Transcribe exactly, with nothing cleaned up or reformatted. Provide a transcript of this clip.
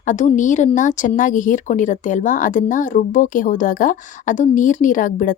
ಅದು ನೀರನ್ನು ಚೆನ್ನಾಗಿ ಹೀರ್ಕೊಂಡಿರುತ್ತೆ ಅಲ್ವಾ, ಅದನ್ನು ರುಬ್ಬೋಕೆ ಹೋದಾಗ ಅದು ನೀರು ನೀರಾಗಿಬಿಡುತ್ತೆ.